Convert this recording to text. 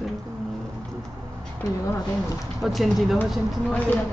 Pero yo no la tengo. 82, 89.